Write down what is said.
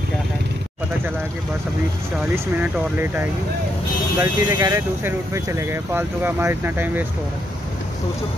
क्या है। पता चला कि बस अभी 40 मिनट और लेट आएगी। गलती से कह रहे दूसरे रूट पे चले गए, फालतू का हमारा इतना टाइम वेस्ट हो रहा है। सोचो।